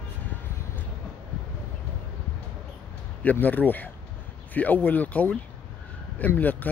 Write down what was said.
يا ابن الروح، في أول القول املك.